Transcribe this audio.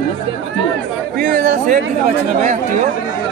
Save দিতে পারছি না ভাই একটিও।